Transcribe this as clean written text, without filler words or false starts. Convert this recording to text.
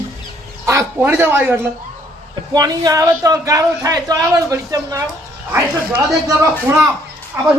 આ પાણી જવા આવ્યું એટલે. પાણી આવે તો ગારો થાય તો આવે, વળી ચમ ના આવે? આ એટલે જવા દે જરા ખૂણા. આ બાજુ.